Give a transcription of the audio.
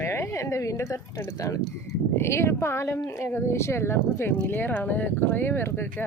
എന്റെ വീടിന്റെ തൊട്ടടുത്താണ്. ഈ ഒരു പാലം ഏകദേശം എല്ലാവർക്കും ഫെമിലിയറാണ്. കുറേ പേർക്കൊക്കെ.